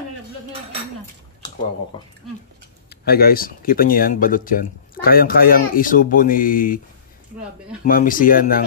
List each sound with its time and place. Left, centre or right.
1.9 s speech: centre
2.9 s speech: left
7.8 s speech: left